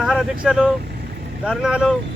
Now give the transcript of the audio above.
ఆహార దీక్షలు, ధర్నాలు.